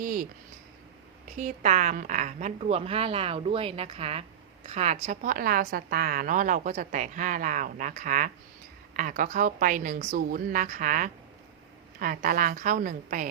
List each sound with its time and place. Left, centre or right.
0.0 s speech: right
1.4 s a woman's voice: right